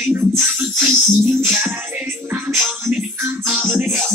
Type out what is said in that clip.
You got it, I want it, I'm on it.